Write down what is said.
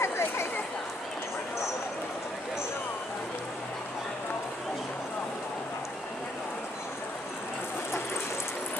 看这里，看一下。